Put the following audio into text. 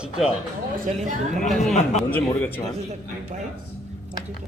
진짜 뭔지 모르겠지만.